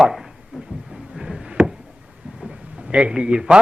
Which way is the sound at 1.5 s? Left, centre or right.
Right.